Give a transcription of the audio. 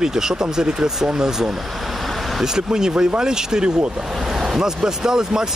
Смотрите, что там за рекреационная зона. Если бы мы не воевали 4 года, у нас бы осталось максимум.